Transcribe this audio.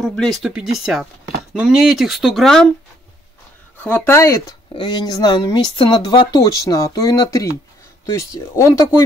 Рублей 150. Но мне этих 100 грамм хватает, я не знаю, ну, месяца на 2 точно, а то и на 3. То есть он такой.